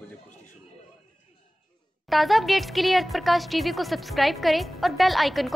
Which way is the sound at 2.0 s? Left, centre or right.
Centre.